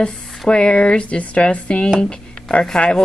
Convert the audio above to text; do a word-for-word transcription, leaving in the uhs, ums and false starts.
Squares, Distress Ink, archival.